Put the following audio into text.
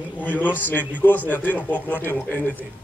Will not sleep because nyathino pok notimo anything.